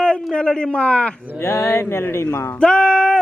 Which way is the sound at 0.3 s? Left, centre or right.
Centre.